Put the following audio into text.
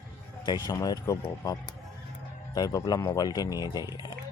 তাই সময়ের খুব অভাব, তাই ভাবলাম মোবাইলটা নিয়ে যাই।